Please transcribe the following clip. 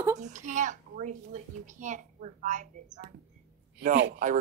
You can't revive it. It's already dead. No, I.